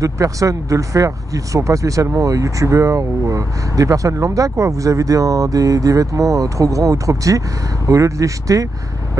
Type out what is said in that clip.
D'autres personnes de le faire qui ne sont pas spécialement youtubeurs ou des personnes lambda quoi. Vous avez des vêtements trop grands ou trop petits, au lieu de les jeter,